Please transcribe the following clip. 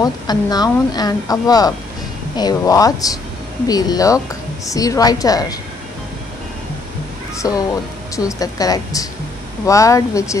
A noun and a verb. A watch, B look, C writer. So choose the correct word which